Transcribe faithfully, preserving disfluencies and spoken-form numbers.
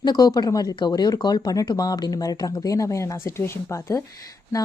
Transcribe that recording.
என்ன கோவப்படுற மாதிரி இருக்க, ஒரே ஒரு கால் பண்ணட்டுமா அப்படின்னு மிரட்டுறாங்க. வேணாம் வேணாம், நான் சுச்சுவேஷன் பார்த்து நான்.